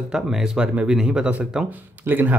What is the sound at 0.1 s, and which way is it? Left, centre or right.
Speech, centre.